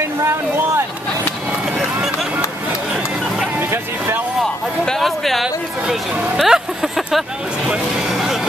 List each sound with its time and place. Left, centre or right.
0.2 s a sound: right
4.8 s speech: centre
8.1 s vehicle: centre